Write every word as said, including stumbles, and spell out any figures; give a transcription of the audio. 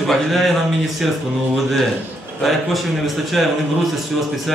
Виділяє нам міністерство на У В Д. Та як коштів не вистачає, вони беруться з цього спеціального.